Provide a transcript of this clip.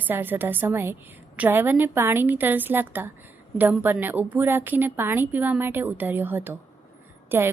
પસાર થતા સમયે ડ્રાઈવરને પાણીની તરસ લાગતા ડમ્પરને ઊભું રાખીને પાણી પીવા માટે ઉતર્યો હતો, ત્યારે.